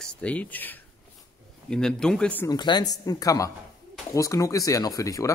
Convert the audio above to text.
Stage. In der dunkelsten und kleinsten Kammer. Groß genug ist sie ja noch für dich, oder?